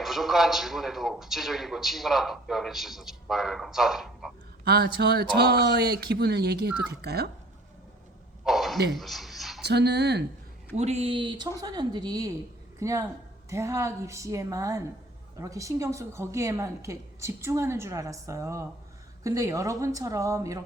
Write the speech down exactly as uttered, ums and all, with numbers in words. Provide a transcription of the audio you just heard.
부족한 질문에도 구체적이고 친근한 답변해 주셔서 정말 감사드립니다. 아, 저, 저의 기분을 얘기해도 될까요? 어, 네. 말씀해 주세요. 저는 우리 청소년들이 그냥 대학 입시에만 이렇게 신경 쓰고 거기에만 이렇게 집중하는 줄 알았어요. 근데 여러분처럼 이렇게.